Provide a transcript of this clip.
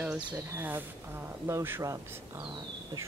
That have low shrubs. The